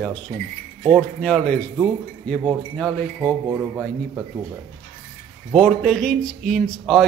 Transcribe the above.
Ասում. «Օրհնեալ ես դու եւ օրհնեալ է քո որովայնի պտուղը։ Որտեղից ինձ։